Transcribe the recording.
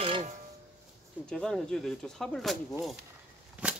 좀 재단을 해줘야 되겠죠. 삽을 가지고.